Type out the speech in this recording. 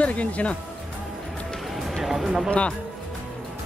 རེ་གིན་བྱས་ན།